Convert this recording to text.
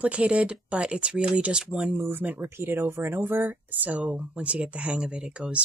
Complicated, but it's really just one movement repeated over and over. So once you get the hang of it, it goes